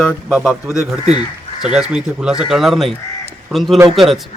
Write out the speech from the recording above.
बाबतीमध्ये घडतील, सगळ्याच मी इथे खुलासा करणार नाही, परंतु लवकरच.